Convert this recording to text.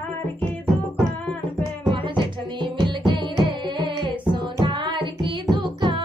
की दुकान पे। वहाँ जेठनी मिल गई रे सोनार की दुकान।